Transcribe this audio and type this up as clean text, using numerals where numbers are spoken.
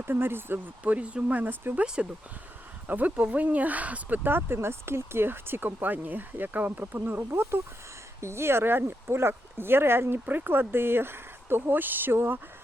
По резюме на співбесіду, ви повинні спитати, наскільки в цій компанії, яка вам пропонує роботу, є реальні приклади того, що